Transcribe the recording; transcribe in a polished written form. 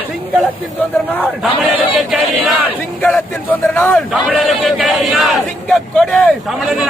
சிங்களத்தின் சுதந்திர நாள் தமிழருக்கு கைதினால். சிங்களத்தின் சுதந்திர நாள் தமிழருக்கு கைதினால். சிங்கக் கொடி. தமிழரின்.